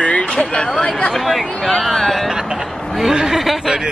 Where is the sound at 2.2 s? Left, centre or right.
Centre.